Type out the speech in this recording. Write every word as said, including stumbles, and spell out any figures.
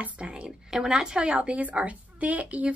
Stain. And when I tell y'all these are thick, you've